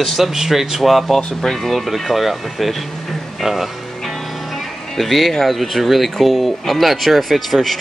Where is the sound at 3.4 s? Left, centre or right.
Centre.